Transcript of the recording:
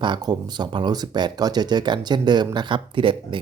ภาคม 2568 ก็เจอกันเช่นเดิมนะครับที่เด็ด